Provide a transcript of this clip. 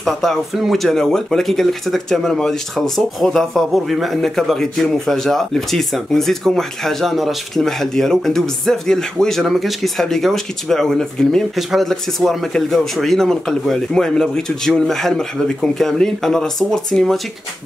المستطاع وفي المتناول، ولكن قال لك حتى داك الثمن ما غاديش تخلصوا، خذها فابور بما انك باغي دير مفاجأة لابتسام. ونزيدكم واحد الحاجة، أنا راه شفت المحل ديالو عنده بزاف ديال الحوايج، أنا ما كانش كيسحاب لي كاع واش كيتباعوا هنا في كلميم، حيت بحال هاد l'accessoire ما كنلقاوش وعينا ما نقلبوا عليه. المهم الا بغيتو تجيو للمحل مرحبا بكم كاملين. أنا راه صورت cinématique.